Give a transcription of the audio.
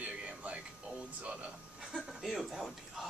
Video game like old Zelda. Ew, that would be awesome.